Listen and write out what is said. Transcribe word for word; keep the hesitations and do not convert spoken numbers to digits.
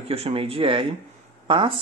Que eu chamei de R, passa.